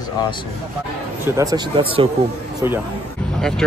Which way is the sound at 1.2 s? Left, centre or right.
Centre.